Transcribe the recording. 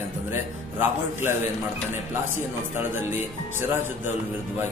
ಅಂತಂದ್ರೆ Robert Clive ಏನ್ ಮಾಡ್ತಾನೆ, ಪ್ಲಾಸಿ ಅನ್ನೋ ಸ್ಥಳದಲ್ಲಿ ಸಿರಾಜುದ್ದೌಲ್ ವಿರುದ್ಧವಾಗಿ.